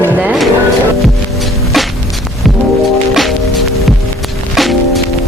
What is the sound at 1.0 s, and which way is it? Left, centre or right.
Music, centre.